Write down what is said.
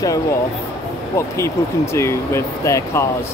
Show off what people can do with their cars.